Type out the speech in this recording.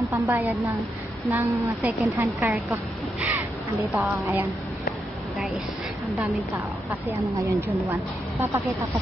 Pambayad ng second hand car ko. Andito ako ngayon. Guys, ang daming tao. Kasi ano ngayon, June 1. Papakita ko.